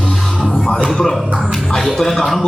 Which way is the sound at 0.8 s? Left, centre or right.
Centre.